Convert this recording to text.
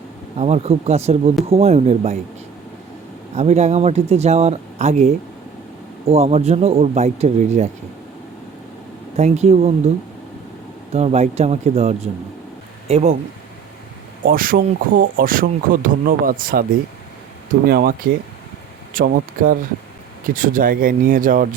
আমার খুব কাছের বন্ধু হুমায়ুনের বাইক। আমি রাঙামাটিতে যাওয়ার আগে ও আমার জন্য ওর বাইকটা রেডি রাখে। Thank you বন্ধু, তোমার বাইকটা আমাকে দেওয়ার জন্য। এবং অসংখ্য অসংখ্য ধন্যবাদ সাদি, তুমি আমাকে চমৎকার কিছু জায়গায় নিয়ে যাওয়ার।